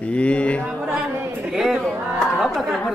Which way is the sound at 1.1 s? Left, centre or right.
Right.